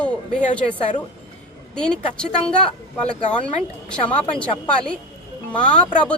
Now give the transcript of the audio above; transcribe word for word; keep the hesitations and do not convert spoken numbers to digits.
Behave చేశారు. దీనికి ఖచ్చితంగా వాళ్ళ గవర్నమెంట్ క్షమాపణ చెప్పాలి. మా ప్రభుత్వం.